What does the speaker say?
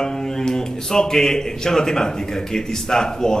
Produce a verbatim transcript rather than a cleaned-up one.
Um, so che c'è una tematica che ti sta a cuore.